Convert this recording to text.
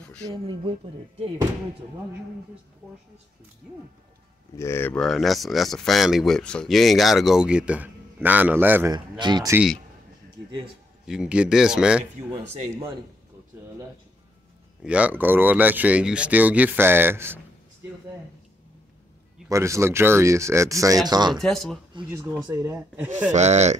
Family whip of the day. If you're into luxury, this Porsche is for you. Yeah, bro, and that's a family whip. So you ain't got to go get the 911 GT. You can get this. You can get this, man. If you want to save money, go to electric. Yep, go to electric and you still get fast. Still fast. But it's luxurious at the same time. Tesla, we just going to say that. Fact.